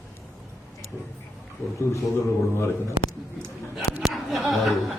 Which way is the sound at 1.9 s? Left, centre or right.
Left.